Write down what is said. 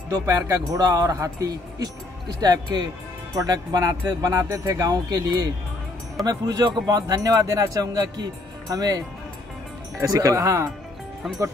दो पैर का घोड़ा और हाथी, इस टाइप के प्रोडक्ट बनाते थे गाँव के लिए। और मैं पूर्वजों को बहुत धन्यवाद देना चाहूँगा कि हमें ऐसी कला। हाँ, हमको।